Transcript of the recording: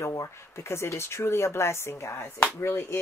Door, because it is truly a blessing, guys. It really